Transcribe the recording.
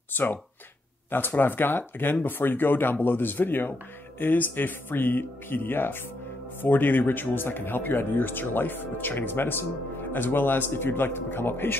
So that's what I've got. Again, before you go, down below this video is a free PDF, 4 daily rituals that can help you add years to your life with Chinese medicine, as well as if you'd like to become a patient.